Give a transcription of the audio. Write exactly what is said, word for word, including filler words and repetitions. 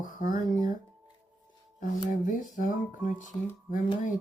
Кохання, але ви замкнуті, ви маєте.